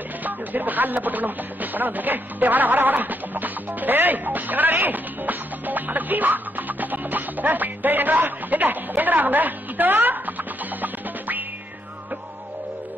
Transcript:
செருப்பு காலில் போட்டுக்கணும். பணம் வந்திருக்கேன். டேய் வாடா வாடா வாடா. டேய் எங்கடா நீ? அட சீமா. டேய் எங்கடா எங்க எங்கடா அவங்க? இதோ.